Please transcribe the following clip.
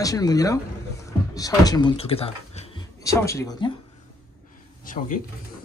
화장실 문이랑 샤워실 문 두 개 다 샤워실이거든요. 샤워기.